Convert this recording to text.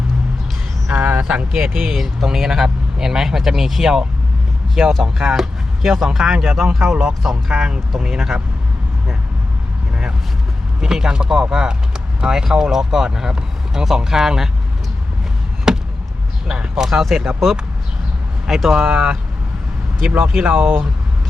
สังเกตที่ตรงนี้นะครับ เห็นไหมมันจะมีเขี้ยว เขี้ยวสองข้าง เขี้ยวสองข้างจะต้องเข้าล็อกสองข้างตรงนี้นะครับ เนี่ย เห็นไหมครับ วิธีการประกอบก็เอาให้เข้าล็อกก่อนนะครับ ทั้งสองข้างนะ พอเข้าเสร็จแล้วปุ๊บ ไอตัว กิ๊บล็อกที่เรา